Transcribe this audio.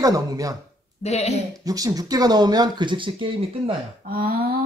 넘으면 네. 66개가 넘으면 그 즉시 게임이 끝나요. 아.